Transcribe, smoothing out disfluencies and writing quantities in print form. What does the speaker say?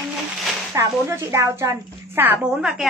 Xả 4 cho chị Đào Trần. Xả 4 và kèm.